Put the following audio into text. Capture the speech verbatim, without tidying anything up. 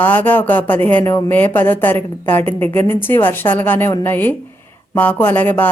బాగా ఒక పదిహేను మే పదో తారీఖు దాటిన దగ్గర నుంచి వర్షాలుగానే ఉన్నాయి మాకు. అలాగే బాగా.